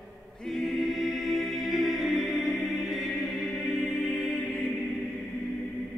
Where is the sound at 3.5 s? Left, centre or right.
Centre.